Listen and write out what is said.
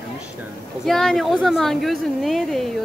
Yani o zaman gözün neye değiyor?